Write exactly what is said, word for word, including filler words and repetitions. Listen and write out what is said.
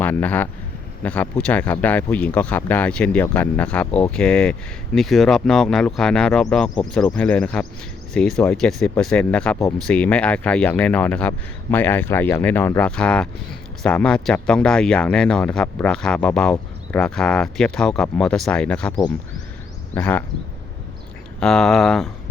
มันนะฮะ นะครับ ผู้ชายขับได้ผู้หญิงก็ขับได้เช่นเดียวกันนะครับ โอเค นี่คือรอบนอกนะลูกค้านะรอบนอกผมสรุปให้เลยนะครับ สีสวย เจ็ดสิบเปอร์เซ็นต์นะครับผมสีไม่อายใครอย่างแน่นอนนะครับ ไม่อายใครอย่างแน่นอนราคา สามารถจับต้องได้อย่างแน่นอนนะครับ ราคาเบาๆ ราคาเทียบเท่ากับมอเตอร์ไซค์นะครับผม นะฮะ เอ่อ